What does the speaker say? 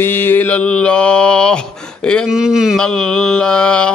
ইলাল্লাহ ইন্নাল্লাহ।